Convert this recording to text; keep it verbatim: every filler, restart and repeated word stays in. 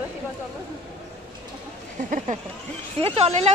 ସିଏ ଚଲେଇଲା।